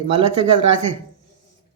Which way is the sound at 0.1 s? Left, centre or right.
Centre.